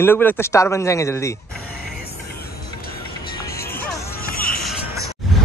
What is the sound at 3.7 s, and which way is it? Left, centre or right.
Music, centre.